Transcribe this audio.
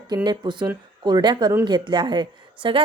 नॅपकिनने पुसून कोरड्या करून घेतल्या आहे. सगळ्या.